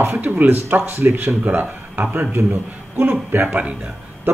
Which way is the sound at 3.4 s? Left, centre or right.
Right.